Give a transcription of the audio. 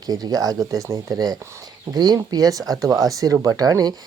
ಕೆಜಿಗೆ ಆಗುತ್ತೆ ಸ್ನೇಹಿತರೆ. ಗ್ರೀನ್ ಪಿಯಸ್ ಅಥವಾ ಹಸಿರು ಬಟಾಣಿ.